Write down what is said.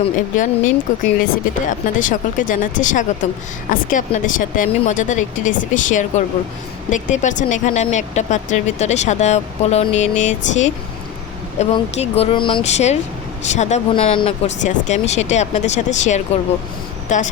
Everyone, মিম cooking রেসিপিতে আপনাদের সকলকে জানাচ্ছি স্বাগতম। আজকে আপনাদের সাথে আমি মজাদার একটি রেসিপি শেয়ার করব। দেখতেই পাচ্ছেন, এখানে আমি একটা পাত্রের ভিতরে সাদা পোলাও নিয়ে নিয়েছি এবং কি গরুর মাংসের সাদা ভুনা রান্না করছি আজকে আমি, সেটাই আপনাদের সাথে শেয়ার করব। তো।